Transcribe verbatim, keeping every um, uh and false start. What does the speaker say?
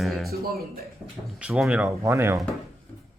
주범인데. 주범이라고 하네요.